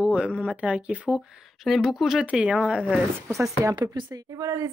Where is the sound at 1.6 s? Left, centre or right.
Centre.